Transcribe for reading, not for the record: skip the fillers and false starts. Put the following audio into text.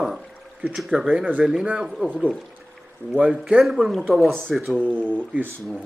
Küçük köpeğin özelliğini okuduk. Vel kelbul mutavassitu ismuhu.